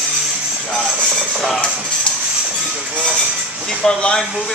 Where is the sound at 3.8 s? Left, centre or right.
Centre.